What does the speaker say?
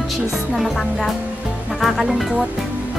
Cheese na natanggap. Nakakalungkot.